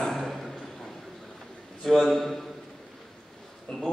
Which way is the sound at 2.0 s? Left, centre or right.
Centre.